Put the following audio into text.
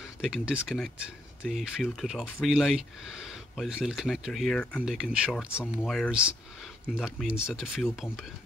They can disconnect the fuel cutoff relay by this little connector here, and they can short some wires, and that means that the fuel pump